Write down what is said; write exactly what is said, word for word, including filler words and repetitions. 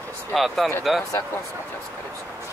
А, танк, да? Он закон смотрел, скорее всего.